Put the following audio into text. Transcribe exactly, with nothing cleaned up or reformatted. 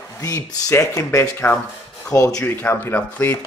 The second best camp Call of Duty campaign I've played.